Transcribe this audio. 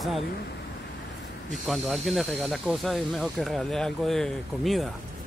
Y cuando alguien le regala cosas, es mejor que regale algo de comida.